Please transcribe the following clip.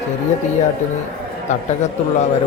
ചെറിയ തീയാട്ടിന് തട്ടകത്തുള്ള.